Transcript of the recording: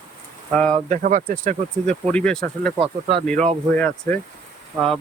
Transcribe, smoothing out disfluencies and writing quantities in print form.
দেখাবার চেষ্টা করছি যে পরিবেশ আসলে কতটা নীরব হয়ে আছে।